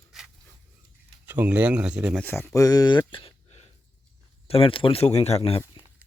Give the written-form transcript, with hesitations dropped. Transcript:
ช่วงแล้งเราจะได้มาสับเปิด ถ้าเป็นฝนสุกแห่งคักนะครับ